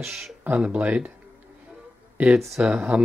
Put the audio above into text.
On the blade. It's a